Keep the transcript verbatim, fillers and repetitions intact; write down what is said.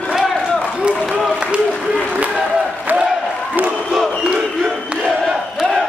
Mutlu Türk'üm diyene! Mutlu Türk'üm diyene!